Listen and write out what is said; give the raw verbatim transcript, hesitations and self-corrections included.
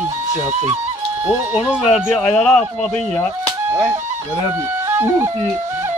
Şey yaptın. O, onun verdiği ayara atmadın ya. He? Böyle yapıyor. Uh diye.